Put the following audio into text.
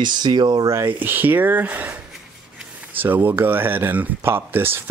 Seal right here. So we'll go ahead and pop this